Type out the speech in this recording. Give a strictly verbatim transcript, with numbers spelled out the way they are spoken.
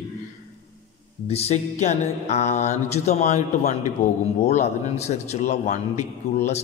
ദിശയ്ക്ക് അനു അനുചിതമായിട്ട് വണ്ടി പോകുമ്പോൾ അതിനനുസരിച്ചുള്ള വണ്ടിക്കുള്ള.